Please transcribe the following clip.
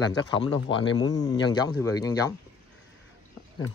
Làm tác phẩm luôn, còn anh em muốn nhân giống thì về nhân giống.